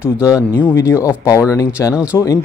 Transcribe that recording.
To the new video of Power Learning channel. So in